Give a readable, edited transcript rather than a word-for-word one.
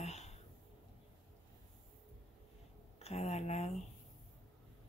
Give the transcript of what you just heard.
Cada lado.